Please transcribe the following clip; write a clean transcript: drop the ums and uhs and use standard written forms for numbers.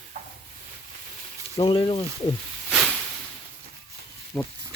ลงเลย ลงเลย เออ หมด